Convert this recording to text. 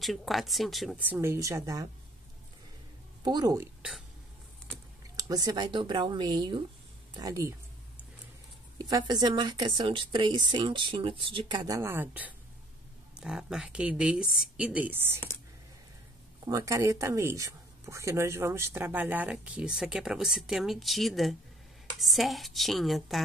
4 centímetros e meio já dá, por 8. Você vai dobrar o meio ali. E vai fazer a marcação de 3 centímetros de cada lado, tá? Marquei desse e desse. Com uma caneta mesmo, porque nós vamos trabalhar aqui. Isso aqui é pra você ter a medida certinha, tá?